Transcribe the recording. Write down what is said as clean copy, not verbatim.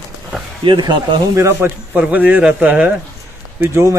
ये दिखाता हूँ। मेरा पर्पज़ ये रहता है कि जो।